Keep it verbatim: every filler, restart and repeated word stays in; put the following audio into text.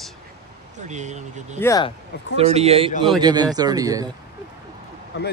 thirty-eight on a good day. Yeah. Of course. thirty-eight. We'll give him thirty-eight.